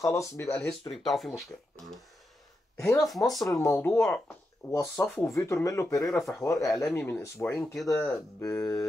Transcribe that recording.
خلاص بيبقى ال history بتاعه فيه مشكلة. هنا في مصر الموضوع وصفه فيتور ميلو بيريرا في حوار إعلامي من أسبوعين كده.